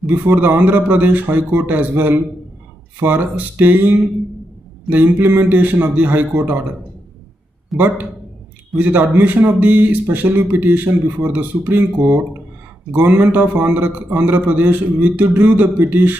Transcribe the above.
before the Andhra Pradesh High Court as well for staying the implementation of the High Court order. But with the admission of the special leave petition before the Supreme Court, Government of Andhra Pradesh withdrew the petition.